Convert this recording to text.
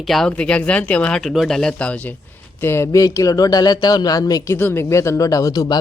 કે આ વખતે ક્યાંક જાય ને અમે હાટું ડોડા લેતા આવજે. તે 2 કિલો ડોડા લેતા આવ્યો ને આને મેં કીધું, મેં 2-3 ડોડા વધુ.